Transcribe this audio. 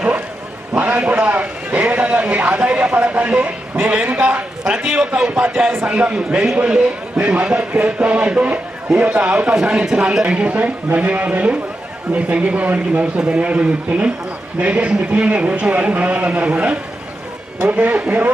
మనం కూడా ఏ విధంగా మీ అధైర్యపడకండి. మీ వెనుక ప్రతి ఒక్క ఉపాధ్యాయ సంఘం వెనుకుండి మేము మద్దతు తెలుపుతామంటూ ఈ యొక్క అవకాశాన్ని ఇచ్చిన అందరికీ Thank you sir, ధన్యవాదాలు. మీ సంఘీభావానికి మరోసారి ధన్యవాదాలు చెప్తున్నాం. దయచేసి మిత్రులందరూ కూర్చోవాలి, మన వాళ్ళందరూ కూడా. ఓకే.